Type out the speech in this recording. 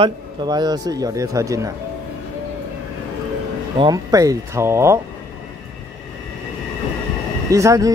左边就是有列车进来，往北投。137。